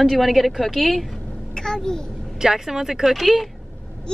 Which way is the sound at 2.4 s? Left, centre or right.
Centre.